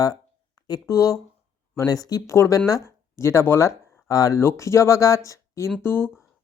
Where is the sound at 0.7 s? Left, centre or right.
Left.